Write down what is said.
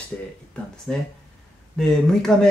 して行ったんですね。で、6日目。